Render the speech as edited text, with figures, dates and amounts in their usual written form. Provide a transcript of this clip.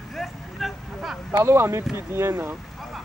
Ta ló wà midfield yẹn náà?